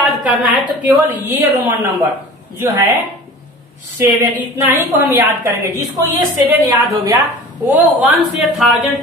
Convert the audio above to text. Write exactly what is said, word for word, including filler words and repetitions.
याद करना है तो केवल ये रोमन नंबर जो है सेवन, इतना ही को हम याद करेंगे। जिसको ये सेवन याद हो गया वो वन से थाउजेंड।